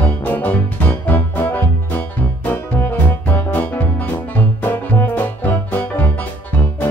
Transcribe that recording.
(no speech)